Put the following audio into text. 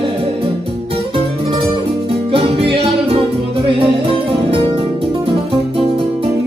Cambiar no podré.